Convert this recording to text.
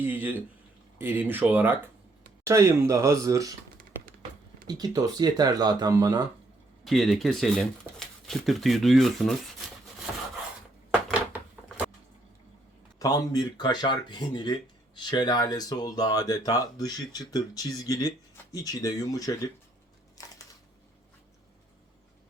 İyice erimiş olarak. Çayım da hazır. 2 tost yeter zaten bana. İkiye de keselim. Çıtırtıyı duyuyorsunuz. Tam bir kaşar peyniri şelalesi oldu adeta. Dışı çıtır çizgili, içi de yumuşacık.